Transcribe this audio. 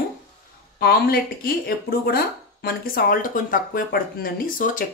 ఆమ్లెట్కి ఎప్పుడు కూడా మనకి సాల్ట్ కొంచెం తక్కువే పడుతుందండి, సో చెక్.